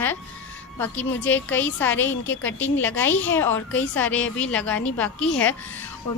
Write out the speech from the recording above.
बाकी मुझे कई सारे इनके कटिंग लगाई है और कई सारे अभी लगानी बाकी है। और।